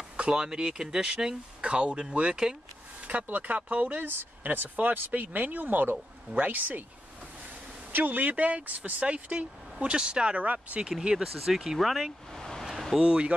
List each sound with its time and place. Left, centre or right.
0.3 s speech: right
3.1 s speech: right
4.0 s speech: right
7.9 s speech: right
9.9 s speech: right
10.4 s speech: right
11.1 s speech: centre
12.4 s a sound: centre
13.0 s speech: right